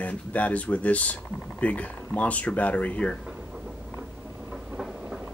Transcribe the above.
And that is with this big monster battery here.